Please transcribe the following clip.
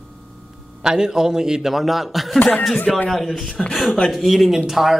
I didn't only eat them. I'm not just going out here like eating entire